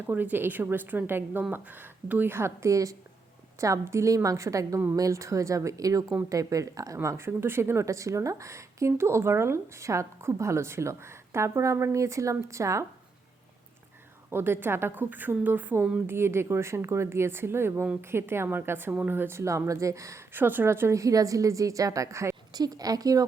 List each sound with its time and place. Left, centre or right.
0.1 s a woman's voice: right
14.3 s a woman's voice: right
16.0 s a woman's voice: right
20.3 s speech: right
22.5 s a woman's voice: right